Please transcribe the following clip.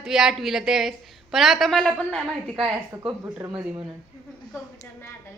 सातवी आठवीला त्यावेळेस. पण आता मला पण नाही माहिती काय असतं कम्प्युटर मध्ये म्हणून. कम्प्युटर नाही आता.